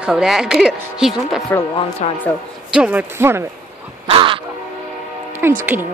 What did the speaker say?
Kodak. He's owned that for a long time, so don't make fun of it. Ah! I'm just kidding.